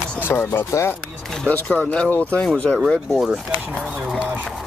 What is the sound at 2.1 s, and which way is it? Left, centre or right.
Speech, left.